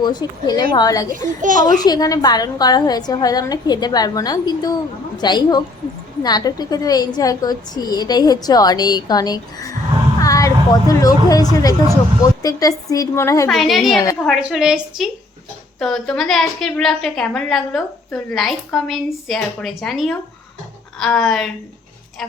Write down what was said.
বসে খেলে ভালো লাগে। অবশ্যই এখানে বারণ করা হয়েছে, হয়তো আমরা খেতে পারবো না, কিন্তু যাই হোক নাটকটাকে তো এনজয় করছি, এটাই হচ্ছে অনেক অনেক। আর কত লোক হয়েছে দেখেছো, প্রত্যেকটা সিট মনে হয় ফাইনালি আমি ঘরে চলে এসেছি। তো তোমাদের আজকের ব্লগটা কেমন লাগলো তো like comment share করে জানিও। আর।